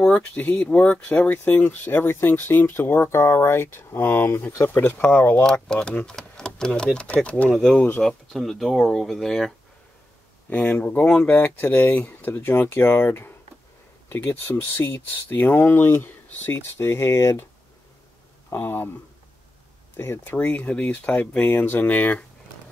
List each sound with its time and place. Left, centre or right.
0.0 s speech: left
4.6 s speech: left
5.3 s speech: centre
8.0 s speech: centre
10.8 s speech: left
18.5 s speech: left
20.2 s speech: left
21.5 s speech: left